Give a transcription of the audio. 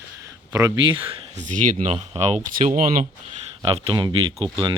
Пробіг згідно аукціону. Автомобіль куплений.